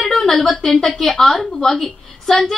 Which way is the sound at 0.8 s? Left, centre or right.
Centre.